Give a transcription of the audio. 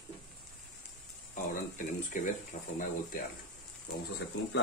Ahora tenemos que ver la forma de voltearlo. Lo vamos a hacer con un plato.